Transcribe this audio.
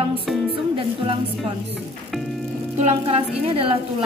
Sumsum dan tulang spons. Tulang keras ini adalah tulang